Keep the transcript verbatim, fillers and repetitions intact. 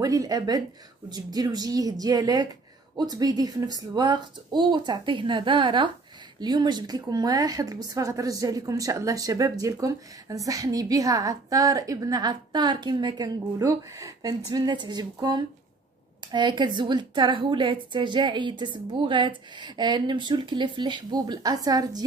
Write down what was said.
وللابد، وتجبدي الوجيه ديالك وتبيضيه في نفس الوقت وتعطيه نضاره. اليوم جبت لكم واحد الوصفة غترجع لكم ان شاء الله الشباب ديالكم، نصحني بها عطار ابن عطار كما كنقولوا، فنتمنى تعجبكم. آه كتزول الترهلات، التجاعيد، التصبغات، آه نمشوا الكلف، الحبوب، الآثار ديال.